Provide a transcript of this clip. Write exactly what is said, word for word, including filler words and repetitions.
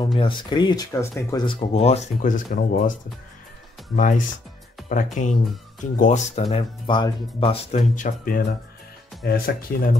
Minhas críticas, tem coisas que eu gosto, tem coisas que eu não gosto, mas para quem, quem gosta, né, vale bastante a pena. Essa aqui, né, no